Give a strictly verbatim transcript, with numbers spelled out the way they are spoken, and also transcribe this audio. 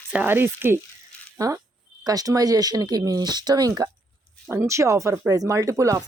శారీస్కి, కస్టమైజేషన్కి మీ ఇష్టం. ఇంకా మంచి offer price, multiple offer.